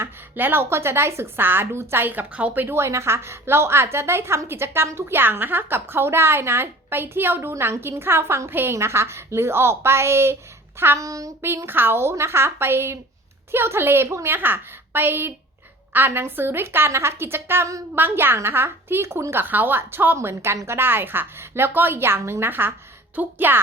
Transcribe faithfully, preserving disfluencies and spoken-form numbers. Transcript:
และเราก็จะได้ศึกษาดูใจกับเขาไปด้วยนะคะ เราอาจจะได้ทำกิจกรรมทุกอย่างนะคะ กับเขาได้นะ ไปเที่ยวดูหนังกินข้าวฟังเพลงนะคะ หรือออกไป ทำปีนเขานะคะ ไป เที่ยวทะเลพวกนี้ค่ะ ไป อ่านหนังสือด้วยกันนะคะ กิจกรรมบางอย่างนะคะ ที่คุณกับเขาอ่ะชอบเหมือนกันก็ได้ค่ะ แล้วก็อีกอย่างหนึ่งนะคะ ทุกอย่าง